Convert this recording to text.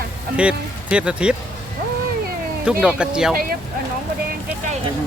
เทพสถิต โอ้ย ทุ่งดอกกระเจียว ชัยหนองบัวแดงใกล้ๆกัน